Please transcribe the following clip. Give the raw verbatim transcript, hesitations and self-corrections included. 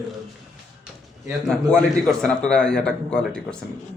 না, কোয়ালিটি করছেন আপনারা, ইয়াটা কোয়ালিটি করছেন।